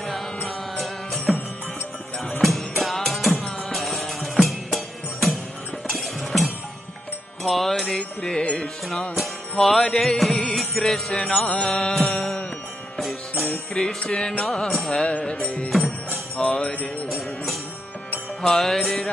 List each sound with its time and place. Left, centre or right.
0.5 s music: centre
2.4 s music: centre
7.4 s music: centre
8.0 s music: centre
9.1 s music: centre
14.0 s music: centre
14.4 s music: centre
15.0 s music: left
16.3 s music: centre
18.4 s music: centre